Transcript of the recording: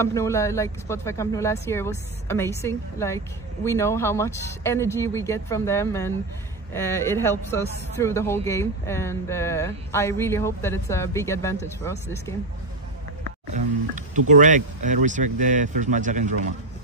Camp Nou, like Spotify Camp Nou last year was amazing. Like, we know how much energy we get from them, and it helps us through the whole game. And I really hope that it's a big advantage for us this game. To correct, respect the first match against Roma.